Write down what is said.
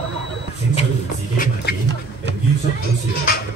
請取回自己嘅物件，並於出口處離開。